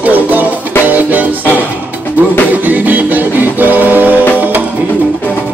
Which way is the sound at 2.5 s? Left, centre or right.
Right.